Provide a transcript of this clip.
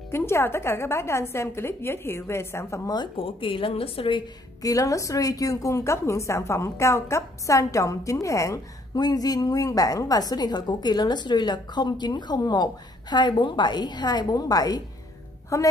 Kính chào tất cả các bác đang xem clip giới thiệu về sản phẩm mới của Kỳ Lân Luxury. Kỳ Lân Luxury chuyên cung cấp những sản phẩm cao cấp, sang trọng, chính hãng, nguyên zin, nguyên bản và số điện thoại của Kỳ Lân Luxury là 0901 247 247. Hôm nay.